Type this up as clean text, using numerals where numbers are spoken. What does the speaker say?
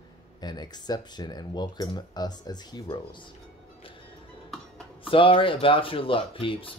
an exception and welcome us as heroes. Sorry about your luck, peeps.